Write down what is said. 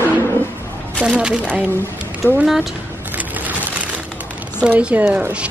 Dann habe ich einen Donut. Solche